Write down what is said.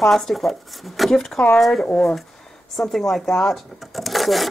Plastic, like gift card or something like that. So